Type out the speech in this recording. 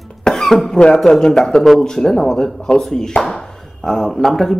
প্রয়াত একজন ডাক্তারবাবু ছিলেন আমাদের হাউস ফিজিশিয়ান, নামটা কি?